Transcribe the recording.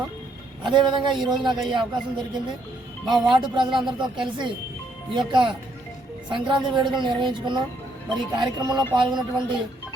అదేవిధంగా ఈరోజు నాకు ఈ అవకాశం దొరికింది. మా వార్డు ప్రజలందరితో కలిసి ఈ యొక్క సంక్రాంతి వేడుకలు నిర్వహించుకున్నాం. మరి ఈ కార్యక్రమంలో పాల్గొన్నటువంటి